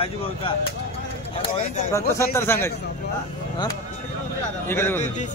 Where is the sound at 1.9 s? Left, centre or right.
Centre.